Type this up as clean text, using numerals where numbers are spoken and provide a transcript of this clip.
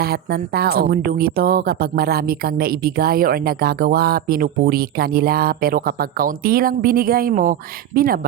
Lahat ng tao. Sa mundong ito, kapag marami kang naibigay or nagagawa, pinupuri ka nila. Pero kapag kaunti lang binigay mo, binaba.